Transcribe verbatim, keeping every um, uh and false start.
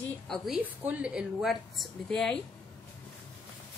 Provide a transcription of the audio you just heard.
أضيف كل الورد بتاعي.